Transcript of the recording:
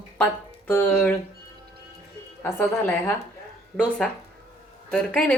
पातळ असा झालाय हा डोसा. तर काही नाही.